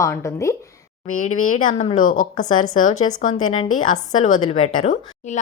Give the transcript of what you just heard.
బాగుంటుంది. వేడి వేడి అన్నంలో ఒక్కసారి సర్వ్ చేసుకొని తినండి, అస్సలు వదిలిపెట్టరు. ఇలా.